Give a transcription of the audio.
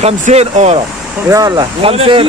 50 اورو، يلا 50.